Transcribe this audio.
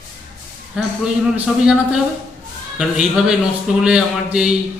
হ্যাঁ, প্রয়োজন হলে সবই জানাতে হবে, কারণ এইভাবে নষ্ট হলে আমার যেই